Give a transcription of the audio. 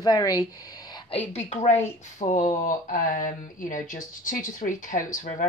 It'd be great for, you know, just 2 to 3 coats for a very